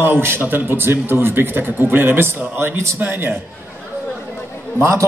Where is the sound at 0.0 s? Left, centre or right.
Right.